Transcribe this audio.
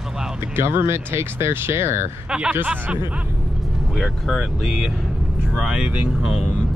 The government takes their share. Yeah. Just we are currently driving home.